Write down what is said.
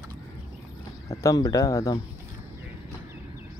खत्म बेटा, खत्म।